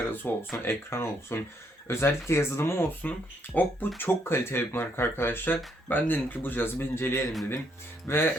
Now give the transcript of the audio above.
Kamerası olsun, ekran olsun, özellikle yazılımı olsun. Oppo çok kaliteli bir marka arkadaşlar. Ben dedim ki bu cihazı bir inceleyelim dedim. Ve